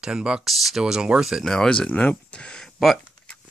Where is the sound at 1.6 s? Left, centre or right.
Left.